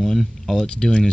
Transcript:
All it's doing is